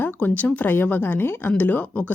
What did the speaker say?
కొంచెం ఫ్రై అవ్వగానే అందులో ఒక